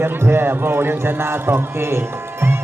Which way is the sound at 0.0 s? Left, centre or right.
Right.